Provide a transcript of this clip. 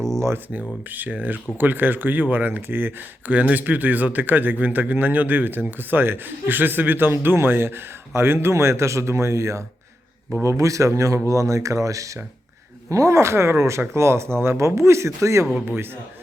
Класні вообще. Я ж кажу, Колька, я ж кажу, їв вареники, і кажу, я не вспів тоді завтикати, як він так він на нього дивиться, він кусає і щось собі там думає, а він думає те, що думаю я. Бо бабуся в нього була найкраща. Мама хороша, класна, але бабусі то є бабуся.